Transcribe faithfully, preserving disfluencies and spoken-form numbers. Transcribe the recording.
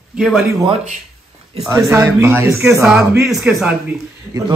ये वाली वॉच, इसके साथ भी, इसके साथ भी, इसके साथ भी। तो।